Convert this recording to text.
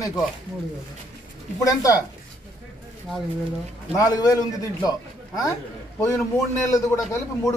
నీకు? ఇప్పుడు ఎంత? 4000. 4000 ఉంది దీంట్లో. పోయిన 3 నెలలది కూడా కలిపి 3.